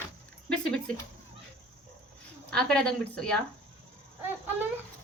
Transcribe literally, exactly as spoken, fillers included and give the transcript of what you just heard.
ಬಿಡಿಸಿ ಬಿಡಿಸಿ, ಆ ಕಡೆ ಅದಂಗೆ ಬಿಡಿಸು. ಯಾ. ಆಮೇಲೆ.